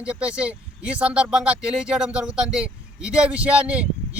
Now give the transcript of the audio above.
చెప్పేసి ఈ సందర్భంగా తెలియజేయడం జరుగుతుంది. ఇదే విషయాన్ని.